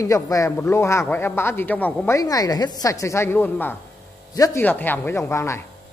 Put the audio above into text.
Nhập về một lô hàng của em bán chỉ trong vòng có mấy ngày là hết sạch sạch xanh luôn, mà rất chi là thèm cái dòng vang này.